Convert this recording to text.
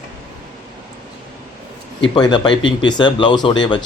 இப்போ இந்த பைப்பிங் பீஸை ப்ளவுஸோடையே வச்சு.